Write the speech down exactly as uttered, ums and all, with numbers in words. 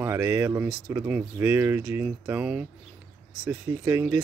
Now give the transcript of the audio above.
Amarelo, a mistura de um verde, então você fica indeciso.